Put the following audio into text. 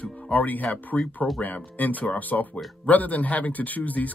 Already have pre-programmed into our software. Rather than having to choose these